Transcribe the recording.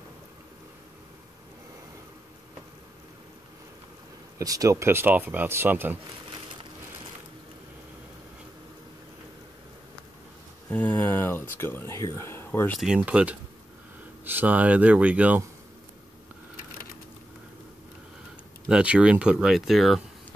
It's still pissed off about something. Yeah, let's go in here. Where's the input side? There we go. That's your input right there.